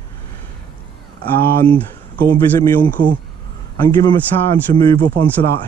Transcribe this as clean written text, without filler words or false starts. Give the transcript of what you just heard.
and go and visit my uncle and give him a time to move up onto that